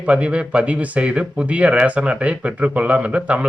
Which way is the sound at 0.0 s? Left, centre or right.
Centre.